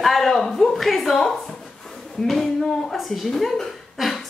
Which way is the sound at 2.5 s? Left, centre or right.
Centre.